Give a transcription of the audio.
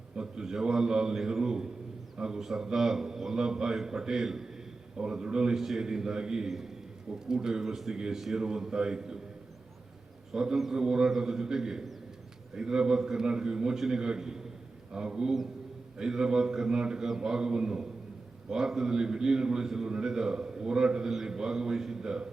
ಮತ್ತು ಜವಾಹರ್ಲಾಲ್ ನೆಹರು ಹಾಗೂ ಸರ್ದಾರ್ ವಲ್ಲಭಾಯ್ ಪಟೇಲ್ ಅವರ ದೃಢ ನಿಶ್ಚಯದಿಂದಾಗಿ ಒಕ್ಕೂಟ ವ್ಯವಸ್ಥೆಗೆ ಸೇರುವಂತಾಯಿತು. ಸ್ವಾತಂತ್ರ್ಯ ಹೋರಾಟದ ಜೊತೆಗೆ ಹೈದರಾಬಾದ್ ಕರ್ನಾಟಕ ವಿಮೋಚನೆಗಾಗಿ ಹಾಗೂ ಹೈದರಾಬಾದ್ ಕರ್ನಾಟಕ ಭಾಗವನ್ನು ಭಾರತದಲ್ಲಿ ವಿಲೀನಗೊಳಿಸಲು ನಡೆದ ಹೋರಾಟದಲ್ಲಿ ಭಾಗವಹಿಸಿದ್ದ.